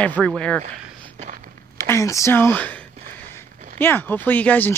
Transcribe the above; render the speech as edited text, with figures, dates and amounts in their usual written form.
Everywhere. And so, yeah, hopefully you guys enjoy.